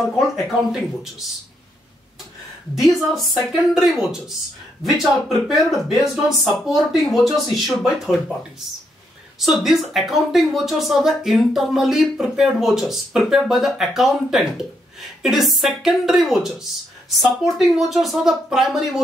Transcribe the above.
Called accounting vouchers. These are secondary vouchers which are prepared based on supporting vouchers issued by third parties. So these accounting vouchers are the internally prepared vouchers prepared by the accountant. It is secondary vouchers. Supporting vouchers are the primary vouchers.